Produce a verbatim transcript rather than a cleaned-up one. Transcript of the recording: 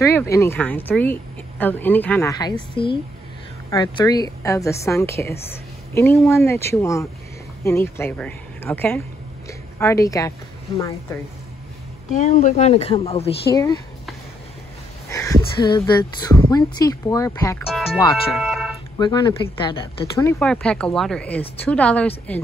Three of any kind. Three of any kind of Hi-C or three of the Sunkist. Any one that you want, any flavor, okay? Already got my three. Then we're going to come over here to the twenty-four pack of water. We're going to pick that up. The twenty-four pack of water is two dollars and